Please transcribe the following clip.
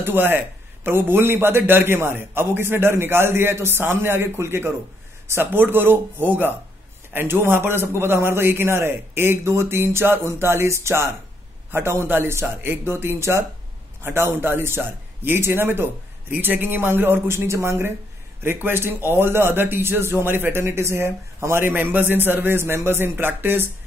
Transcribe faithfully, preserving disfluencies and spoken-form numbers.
हुआ है, पर वो बोल नहीं पाते डर के मारे। अब वो किसने डर निकाल दिया है, तो सामने आके खुल के करो, सपोर्ट करो, होगा। एंड जो वहां पर सबको पता, हमारा तो एक ही नारा है, एक दो तीन चार उनतालीस चार, हटाओ उनतालीस चार, एक दो तीन चार हटाओ उनतालीस चार, यही चाहिए ना हमें। तो रीचेकिंग ही मांग रहे और कुछ नहीं मांग रहे। Requesting all the other teachers जो हमारी फ्रेटर्निटी से है, हमारे members in service, members in practice।